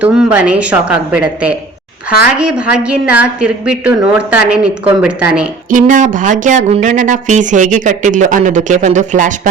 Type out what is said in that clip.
ತುಂಬಾನೇ ಶಾಕ್ ಆಗ್ಬಿಡತ್ತೆ. ಹಾಗೆ ಭಾಗ್ಯನ ತಿರ್ಗ್ಬಿಟ್ಟು ನೋಡ್ತಾನೆ ನಿಂತ್ಕೊಂಡ್ಬಿಡ್ತಾನೆ. ಇನ್ನ ಭಾಗ್ಯ ಗುಂಡಣ್ಣನ ಫೀಸ್ ಹೇಗೆ ಕಟ್ಟಿದ್ಲು ಅನ್ನೋದಕ್ಕೆ ಒಂದು ಫ್ಲಾಶ್.